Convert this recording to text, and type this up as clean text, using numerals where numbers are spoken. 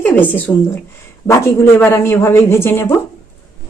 বেশি সুন্দর। বাকিগুলো এবার আমি এভাবেই ভেজে নেব।